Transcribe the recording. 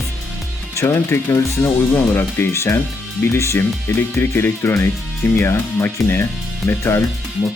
Çağın teknolojisine uygun olarak değişen bilişim, elektrik elektronik, kimya, makine, metal,